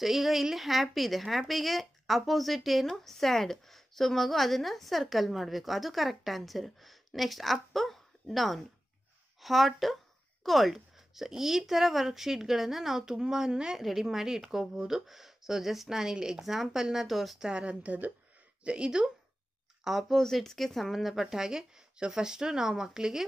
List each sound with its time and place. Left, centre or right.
0.0 s speech: centre
17.5 s speech: right
19.8 s speech: centre